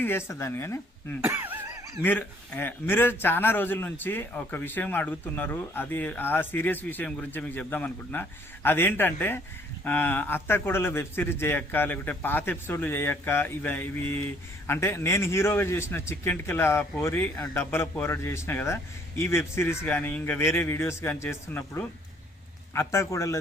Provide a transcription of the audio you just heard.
చేస్తా దాన్ని. కానీ మీరు చాలా రోజుల నుంచి ఒక విషయం అడుగుతున్నారు. అది ఆ సీరియస్ విషయం గురించి మీకు చెప్దాం అనుకుంటున్నా. అదేంటంటే అత్త కోడల వెబ్ సిరీస్ చేయక్క, లేకుంటే పాత ఎపిసోడ్లు చేయక్క, ఇవి అంటే నేను హీరోగా చేసిన చిక్కెంటికల పోరి డబ్బల పోరాడు చేసిన కదా, ఈ వెబ్ సిరీస్ కానీ ఇంకా వేరే వీడియోస్ కానీ చేస్తున్నప్పుడు అత్త కోడల.